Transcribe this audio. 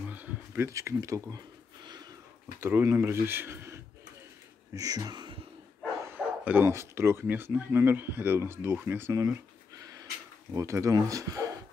Плиточки на потолку. Вот второй номер здесь еще. Это у нас трехместный номер. Это у нас двухместный номер. Вот это у нас.